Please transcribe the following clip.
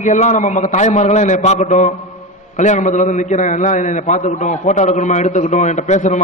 எல்லாம் நம்ம தாய்மார்கள்லாம் என்னை பார்க்கட்டும், கல்யாண மண்டபத்துல வந்து நிற்கிறேன், எல்லாம் என்னை பார்த்துக்கிட்டோம், போட்டோ எடுக்கணுமா எடுத்துக்கிட்டோம், என்கிட்ட பேசணுமா.